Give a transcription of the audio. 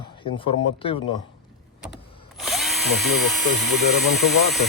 Інформативно. Можливо, хтось буде ремонтувати.